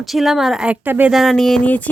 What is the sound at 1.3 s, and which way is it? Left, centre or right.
Speech, centre.